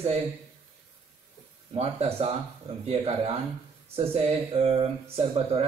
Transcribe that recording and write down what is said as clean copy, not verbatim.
Moartea sa în fiecare an să se sărbătorească.